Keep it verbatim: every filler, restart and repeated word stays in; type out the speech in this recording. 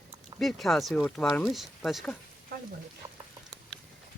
Bir kase yoğurt varmış. Başka? Galiba.